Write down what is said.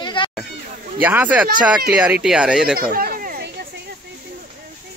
यहाँ से अच्छा क्लियरिटी आ रहा है, ये देखो।